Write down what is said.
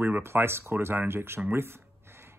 We replace cortisone injection with.